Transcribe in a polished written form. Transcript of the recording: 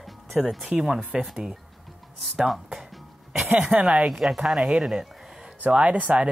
To the T150 stunk, and I kind of hated it. So I decided